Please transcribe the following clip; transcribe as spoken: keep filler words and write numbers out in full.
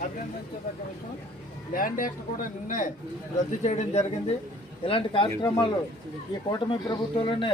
అభినందించదగ్గ విషయం. Land act కూడా నిన్నే రద్దు చేయడం జరిగింది. ఇలాంటి కార్యక్రమాలు ఈ కూటమి ప్రభుత్వంలోనే.